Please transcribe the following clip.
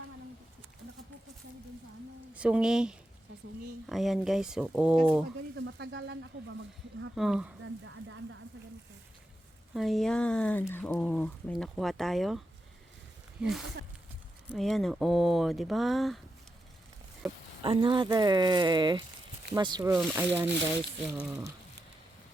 Nakapokus kami doon sa ano, Sungi. Sa sungi. Ayan guys, oh. Kasi pag ganito, matagalan ako ba mag Oh. daan-daan sa ganito. Ayan. Oh, may nakuha tayo. Ayan. Ayan, oh, di ba? Another mushroom. Ayan guys, oh.